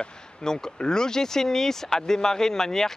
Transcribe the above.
Donc l'OGC Nice a démarré de manière